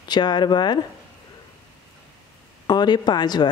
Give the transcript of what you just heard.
4 बार और ये 5 बार।